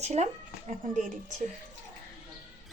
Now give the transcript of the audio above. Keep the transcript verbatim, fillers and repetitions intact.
ছিলাম, এখন দিয়ে দিচ্ছি।